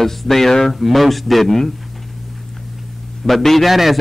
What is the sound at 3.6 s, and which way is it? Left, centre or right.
Speech, centre.